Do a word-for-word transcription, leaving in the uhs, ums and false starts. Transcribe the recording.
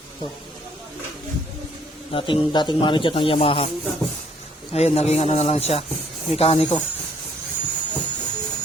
Ito. Dating, dating manager ng Yamaha. Ayun, naging ano na lang siya. Mekaniko.